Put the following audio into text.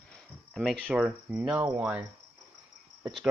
And make sure no one, which